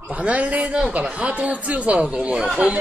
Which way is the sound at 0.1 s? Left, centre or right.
Right.